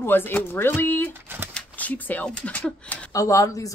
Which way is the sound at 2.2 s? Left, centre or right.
Centre.